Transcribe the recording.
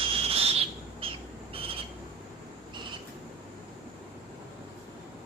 (no speech)